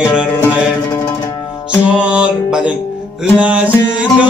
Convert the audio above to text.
ري سول، بعدين لا سي دو.